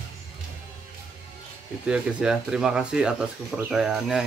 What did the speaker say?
Itu ya guys ya. Terima kasih atas kepercayaannya.